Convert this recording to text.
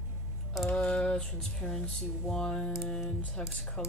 Transparency 1, text color.